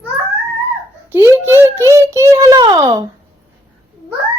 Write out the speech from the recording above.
কি কি কি কি হলো?